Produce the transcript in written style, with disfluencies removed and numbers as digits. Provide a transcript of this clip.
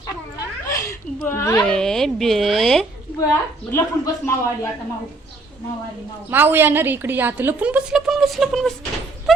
बे बे. लपून बस, माऊ आली आता, माऊ माऊ आली, माऊ. माऊ येणार इकडे या आता. लपून बस, लपून बस, लपून बस.